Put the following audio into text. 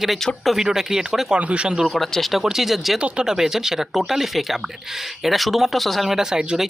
এই ছোট্ট ভিডিওটা ক্রিয়েট করে কনফিউশন দূর করার চেষ্টা করছি যে যে তথ্যটা পেয়েছেন সেটা totally fake update. এটা শুধুমাত্র social media site জুড়েই।